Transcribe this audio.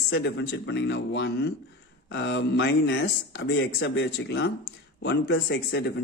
எக்ஸை டிஃபரன்ஷியேட் பண்ணிங்கன்னா 1 மைனஸ் அப்படியே எக்ஸ் அப்படியே வச்சுக்கலாம். 1 ப்ளஸ் எக்ஸை.